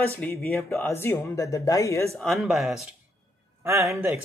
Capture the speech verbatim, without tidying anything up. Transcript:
Firstly, we have to assume that the die is unbiased and the